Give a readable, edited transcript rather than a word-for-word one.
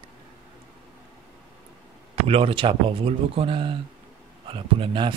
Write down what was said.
پولا رو چپاول بکنن، حالا پول نفت.